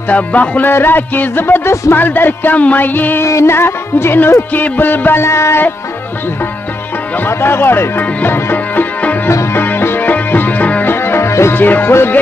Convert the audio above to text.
ته به خوله راکې، زه به دسمال درکم میینه جنو کې بلبله. جماعت غواړي. ته چې خولګۍ.